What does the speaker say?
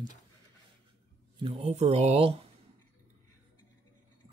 You know, overall,